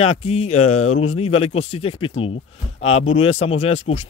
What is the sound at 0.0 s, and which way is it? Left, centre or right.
Speech, left.